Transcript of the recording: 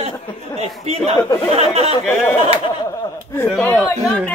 Espina.